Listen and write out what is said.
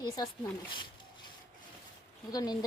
తీసేస్తున్నాను. ఇదిగోండి.